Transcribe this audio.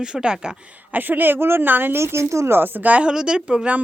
200 টাকা। আসলে এগুলো না নিলেই কিন্তু লস। গায়ে হলুদের প্রোগ্রাম।